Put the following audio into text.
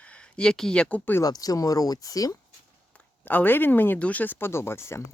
який я купила в цьому році, але він мені дуже сподобався.